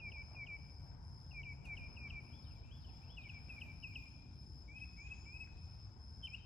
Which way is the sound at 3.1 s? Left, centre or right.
Centre.